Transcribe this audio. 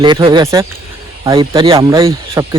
Late হয়ে গেছে। আর ইফতারি আমরাই সব কিছু।